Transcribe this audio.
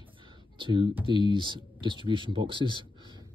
To these distribution boxes.